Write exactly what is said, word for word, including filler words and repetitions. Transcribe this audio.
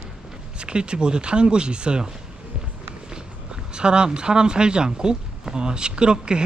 스케이트보드 타는 곳이 있어요. 사람 사람 살지 않고 어, 시끄럽게.